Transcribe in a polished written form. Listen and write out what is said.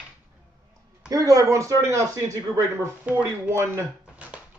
Here we go, everyone. Starting off CNC Group Break number 41.